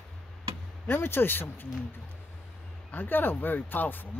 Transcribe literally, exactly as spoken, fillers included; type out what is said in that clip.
Let me tell you something, Angel. I got a very powerful.